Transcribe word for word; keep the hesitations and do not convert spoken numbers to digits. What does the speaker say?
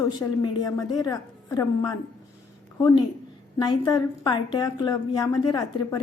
Social मीडियामध्ये र रममाण होणे, नाहीतर पार्ट्या, क्लब यामध्ये रात्रीपर्यंत.